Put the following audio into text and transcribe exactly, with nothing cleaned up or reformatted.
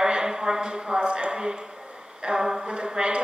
Very important because every um, with a greater.